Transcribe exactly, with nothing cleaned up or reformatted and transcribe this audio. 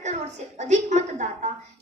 करोड़ से अधिक मतदाता।